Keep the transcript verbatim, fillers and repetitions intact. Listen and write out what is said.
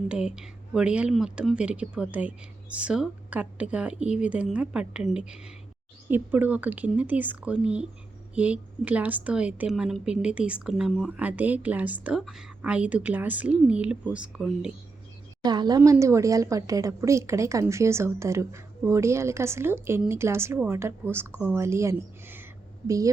అంటే వడియాలు మొత్తం విరిగిపోతాయి. సో కరెక్ట్గా ఈ విధంగా పట్టండి. ఇప్పుడు ఒక గిన్నె తీసుకొని ఏ గ్లాస్తో అయితే మనం పిండి తీసుకున్నామో అదే గ్లాస్తో ఐదు గ్లాసులు నీళ్లు పోసుకోండి. చాలామంది వడియాలు పట్టేటప్పుడు ఇక్కడే కన్ఫ్యూజ్ అవుతారు, వడియాలకి అసలు ఎన్ని గ్లాసులు వాటర్ పోసుకోవాలి అని. బియ్యం.